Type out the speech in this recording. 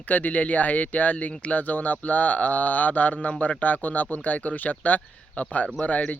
दिलेली आहे. त्या लिंकला जाऊन आपला आधार नंबर टाकून आपण काय करू शकता, फार्मर ID.